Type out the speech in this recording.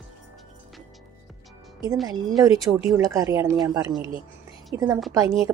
ഇത് നല്ലൊരു ചൊടിയുള്ള കറിയാണെന്ന് ഞാൻ പറഞ്ഞില്ലേ. ഇത് നമുക്ക് പനിയൊക്കെ